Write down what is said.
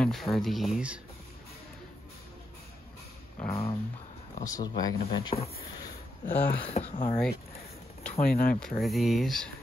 For these. Also Wagon Adventure. Alright. 29 for these.